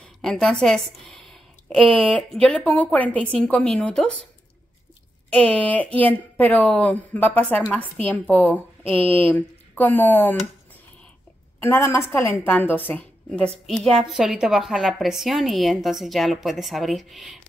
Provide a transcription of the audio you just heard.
Entonces, yo le pongo 45 minutos, pero va a pasar más tiempo como nada más calentándose. Y ya solito baja la presión y entonces ya lo puedes abrir.